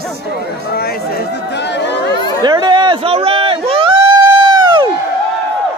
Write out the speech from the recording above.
There it is. All right. Woo!